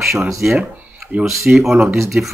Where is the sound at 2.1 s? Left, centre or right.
Right.